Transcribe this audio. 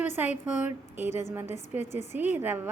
Sai food. ఈరోజు మన recipe వచ్చేసి రవ్వ.